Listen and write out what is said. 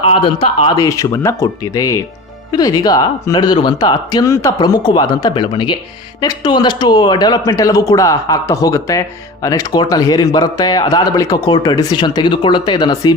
ಆದಂಥ ಆದೇಶವನ್ನ ಕೊಟ್ಟಿದೆ. ಇದು ಇದೀಗ ನಡೆದಿರುವಂಥ ಅತ್ಯಂತ ಪ್ರಮುಖವಾದಂಥ ಬೆಳವಣಿಗೆ. ನೆಕ್ಸ್ಟ್ ಒಂದಷ್ಟು ಡೆವಲಪ್ಮೆಂಟ್ ಎಲ್ಲವೂ ಕೂಡ ಆಗ್ತಾ ಹೋಗುತ್ತೆ. ನೆಕ್ಸ್ಟ್ ಕೋರ್ಟ್ನಲ್ಲಿ ಹಿಯರಿಂಗ್ ಬರುತ್ತೆ. ಅದಾದ ಬಳಿಕ ಕೋರ್ಟ್ ಡಿಸಿಷನ್ ತೆಗೆದುಕೊಳ್ಳುತ್ತೆ. ಇದನ್ನು.